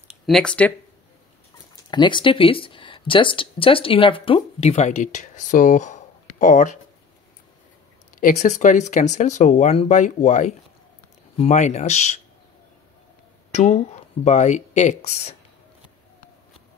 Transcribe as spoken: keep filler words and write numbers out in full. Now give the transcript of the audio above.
Next step. Next step is just, just you have to divide it. So or x square is cancelled, so one by y minus two by x.